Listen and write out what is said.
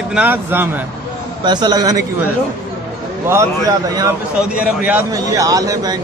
इतना जाम है पैसा लगाने की वजह से, बहुत ज़्यादा। यहाँ पे सऊदी अरब रियाद में ये हाल है बैंक।